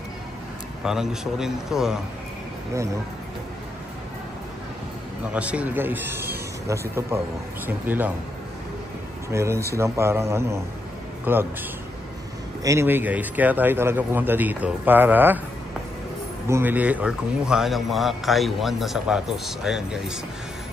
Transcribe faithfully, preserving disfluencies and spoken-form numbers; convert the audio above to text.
Parang gusto ko rin ito ah. Ayan oh. Naka-sale, guys. Tapos ito pa oh. Simple lang. Meron silang parang ano, clogs. Anyway guys, kaya tayo talaga pumunta dito para bumili or kumuha ng mga Kai one na sapatos. Ayan guys.